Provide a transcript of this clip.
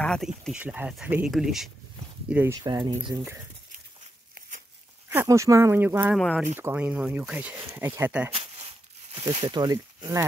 Hát itt is lehet, végül is. Ide is felnézünk. Hát most már mondjuk már nem olyan ritka, mint mondjuk egy hete. Hát összetolni.